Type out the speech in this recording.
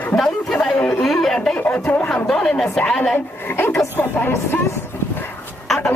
Dhalintiiba ii yeedhay oo tii waxaan doonaynaa Sacaaday, inkastoo tahay siis.